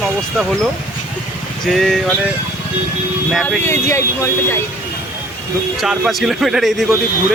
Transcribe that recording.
অবস্থা হলো যে মানে ম্যাপে জিআইপি মলটা যাই। 4-5 কিলোমিটার এদিক ওদিক ঘুরে।